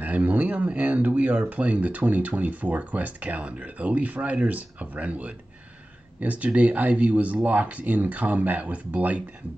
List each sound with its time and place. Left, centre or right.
0.0 s speech: right